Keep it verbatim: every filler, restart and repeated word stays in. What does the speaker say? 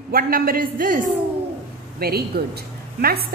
What number is this? Two. Very good. Match.